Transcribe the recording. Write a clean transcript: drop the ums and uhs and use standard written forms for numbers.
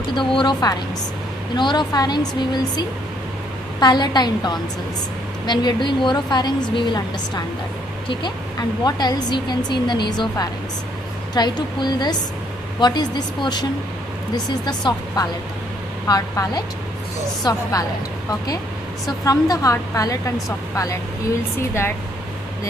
To the oropharynx. In oropharynx we will see palatine tonsils. When we are doing oropharynx, we will understand that. Okay? And what else you can see in the nasopharynx? Try to pull this. What is this portion? This is the soft palate. Hard palate, soft palate. Okay. So from the hard palate and soft palate, you will see that there